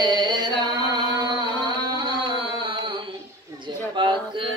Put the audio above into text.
Ram Japa.